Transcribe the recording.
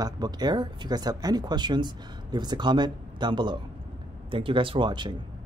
MacBook Air. If you guys have any questions, leave us a comment down below. Thank you guys for watching.